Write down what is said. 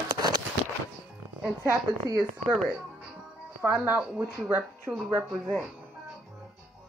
And tap into your spirit. Find out what you truly represent.